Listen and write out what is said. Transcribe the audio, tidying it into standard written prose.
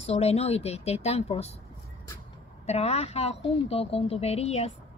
Solenoide de Danfoss. Trabaja junto con tuberías.